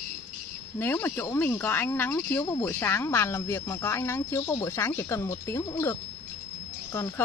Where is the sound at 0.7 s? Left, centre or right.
Centre.